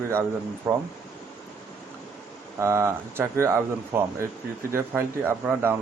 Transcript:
আবেদন ফর্ম, চাকরির আবেদন ফর্ম, এই পিডিএফ ফাইলটি আপনারা ডাউনলোড।